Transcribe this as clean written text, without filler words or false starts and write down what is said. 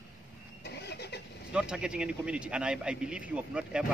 It's not targeting any community, and I believe you have not ever.